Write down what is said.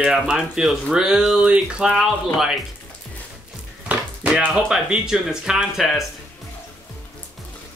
Yeah, mine feels really cloud-like. Yeah, I hope I beat you in this contest.